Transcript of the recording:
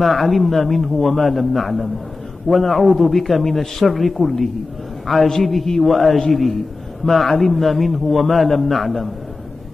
ما علمنا منه وما لم نعلم، ونعوذ بك من الشر كله عاجله وآجله ما علمنا منه وما لم نعلم.